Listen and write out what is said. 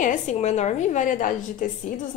Conhecem uma enorme variedade de tecidos.